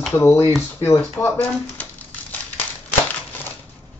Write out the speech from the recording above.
For the Leafs, Felix Potvin.